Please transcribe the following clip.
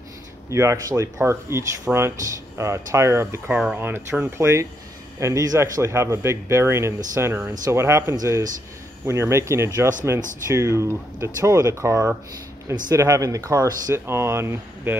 You actually park each front tire of the car on a turnplate, and these actually have a big bearing in the center. And so what happens is when you're making adjustments to the toe of the car, instead of having the car sit on the